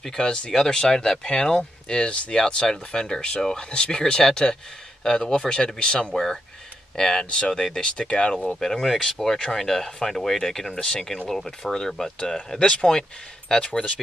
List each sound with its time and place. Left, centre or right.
0.0 s speech: centre; by 8.5 s left
8.5 s speech: centre